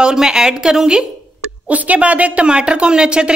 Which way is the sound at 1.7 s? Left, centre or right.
Right.